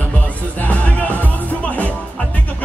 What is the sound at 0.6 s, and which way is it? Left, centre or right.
Music, left.